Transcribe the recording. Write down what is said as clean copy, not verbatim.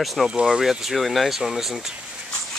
Snowblower, we got this really nice one, isn't.